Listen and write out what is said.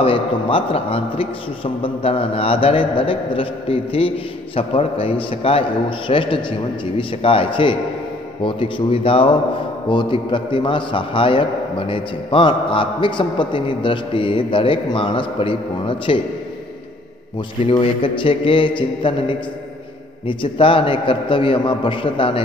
આવે તો માત્ર આંતરિક સુસંપન્નતાના આધારે દરેક દ્રષ્ટિથી સફળ કહી શકાય એવું શ્રેષ્ઠ જીવન જીવી શકાય છે. ભૌતિક સુવિધાઓ ભૌતિક પ્રગતિમાં સહાયક બને છે, પણ આત્મિક સંપત્તિની દ્રષ્ટિએ દરેક માણસ પરિપૂર્ણ છે. મુશ્કેલીઓ એક જ છે કે ચિંતન નીચતા અને કર્તવ્યમાં ભ્રષ્ટતાને.